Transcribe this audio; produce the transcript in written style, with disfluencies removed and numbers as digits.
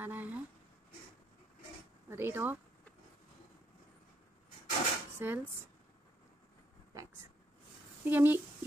आना है rate of sales tax. देखिए हम ये।